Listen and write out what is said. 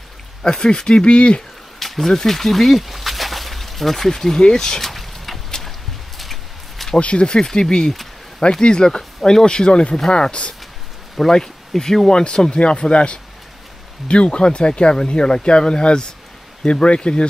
A 50B. Is it a 50B? Or a 50H? Oh, she's a 50B. Like these, look, I know she's only for parts, but like, if you want something off of that, do contact Gavin here. Like Gavin has, he'll break it, he'll